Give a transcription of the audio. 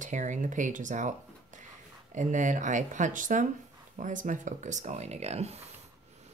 Tearing the pages out. And then I punch them. Why is my focus going again?